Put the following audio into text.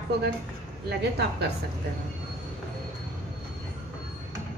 आपको अगर लगे तो आप कर सकते हैं।